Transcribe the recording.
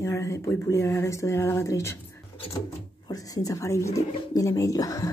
E poi pulire il resto della lavatrice. Forse senza fare video viene meglio.